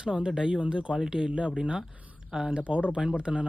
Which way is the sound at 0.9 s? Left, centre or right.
Centre.